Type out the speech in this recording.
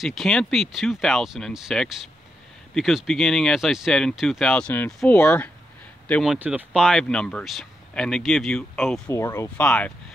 It can't be 2006 because beginning, as I said, in 2004, they went to the 5 numbers and they give you 04, 05.